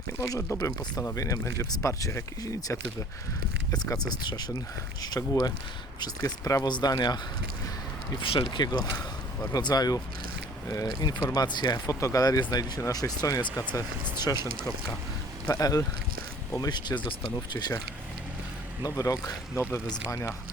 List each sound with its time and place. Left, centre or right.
0.2 s speech: left
1.1 s speech: left
3.9 s speech: left
5.3 s speech: left
6.7 s speech: left
8.2 s speech: left
11.3 s speech: left
11.9 s speech: left
12.4 s speech: left
15.4 s speech: left
16.6 s speech: left
17.5 s speech: left
18.8 s speech: left